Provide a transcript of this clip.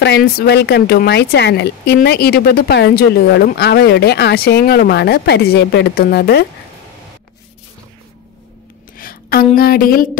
Friends, welcome to my channel. ഇന്ന് 20 പഴഞ്ചൊല്ലുകളും അവയുടെ ആശയങ്ങളുമാണ് പരിചയപ്പെടുത്തുന്നത്. അങ്ങാടിയിൽ